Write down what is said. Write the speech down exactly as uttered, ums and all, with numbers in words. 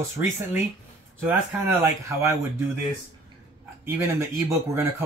Recently. So that's kinda like how I would do this. Even in the ebook, we're gonna cover.